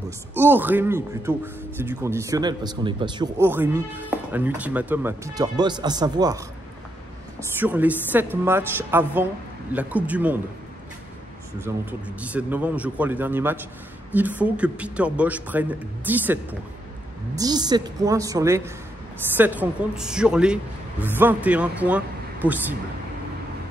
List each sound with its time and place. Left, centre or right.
0.4 s speech: centre
7.6 s a woman's voice: centre
11.6 s a woman's voice: centre
17.4 s a woman's voice: centre